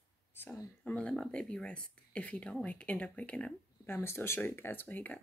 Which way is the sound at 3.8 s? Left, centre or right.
Left.